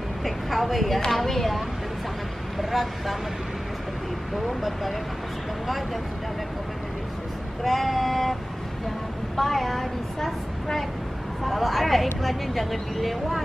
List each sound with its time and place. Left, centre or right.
0.2 s a woman's voice: centre
4.4 s speech: centre
7.6 s speech: centre
9.4 s speech: centre